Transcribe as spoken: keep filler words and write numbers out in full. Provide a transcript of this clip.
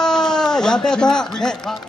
やったやったね。